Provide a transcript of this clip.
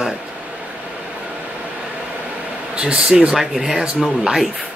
Just seems like it has no life.